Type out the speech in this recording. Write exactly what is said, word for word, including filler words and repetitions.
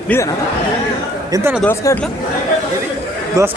మీదేనా? ఎంత దోసకాయ ఎట్లా? దోసకాయ.